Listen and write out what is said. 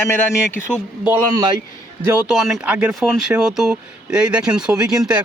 Camera নিয়ে কিছু বলার নাই, যেহেতু অনেক আগের ফোন সেহেতু এই দেখেন ছবি কিন্তু।